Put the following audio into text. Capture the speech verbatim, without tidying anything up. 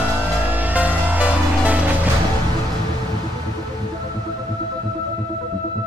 (no speech)